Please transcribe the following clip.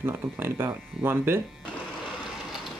Not complain about one bit.